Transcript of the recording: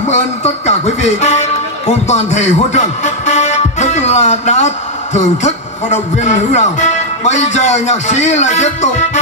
Ơn tất cả quý vị cùng toàn thể hội trường, tức là đã thưởng thức và động viên Hữu Đào. Bây giờ nhạc sĩ lại tiếp tục.